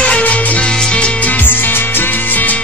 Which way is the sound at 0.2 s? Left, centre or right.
Left.